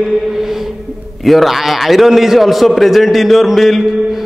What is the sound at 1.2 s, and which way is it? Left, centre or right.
A man's voice, centre.